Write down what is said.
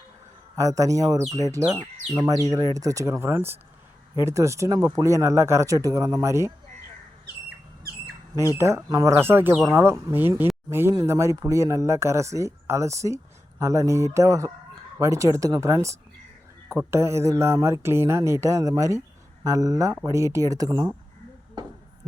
அதை தனியாக ஒரு பிளேட்டில் இந்த மாதிரி இதில் எடுத்து வச்சுக்கிறோம் ஃப்ரெண்ட்ஸ். எடுத்து வச்சுட்டு நம்ம புளியை நல்லா கரைச்சி விட்டுக்கிறோம். இந்த மாதிரி நீட்டாக நம்ம ரசம் வைக்க போகிறனால மெயின் இந்த மாதிரி புளியை நல்லா கரைச்சி அலசி நல்லா நீட்டாக வடித்து எடுத்துக்கணும் ஃப்ரெண்ட்ஸ். கொட்டை எதுவும் இல்லாத மாதிரி க்ளீனாக நீட்டாக இந்த மாதிரி நல்லா வடிகட்டி எடுத்துக்கணும்.